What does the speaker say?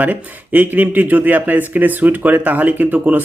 পারে। এই ক্রিমটি যদি আপনার স্কিনে স্যুট করে তাহলে কিন্তু কোনো